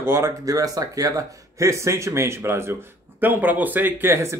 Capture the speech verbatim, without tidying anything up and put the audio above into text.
Agora que deu essa queda recentemente, Brasil. Então, para você que quer receber